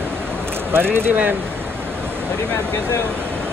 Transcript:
Parineeti ma'am, परी ma'am कैसे हो?